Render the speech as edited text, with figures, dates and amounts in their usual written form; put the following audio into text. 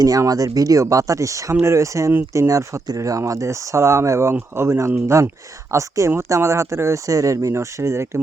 তিনি আমাদের ভিডিও বার্তাটির সামনে রয়েছেন, তিনার প্রতি রইল আমাদের সালাম এবং অভিনন্দন। আজকে এই মুহূর্তে আমাদের হাতে রয়েছে রেডমি নোট সিরিজের একটি।